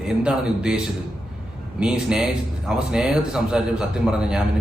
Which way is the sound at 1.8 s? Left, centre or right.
Centre.